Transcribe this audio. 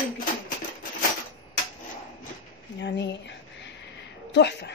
يعني تحفة.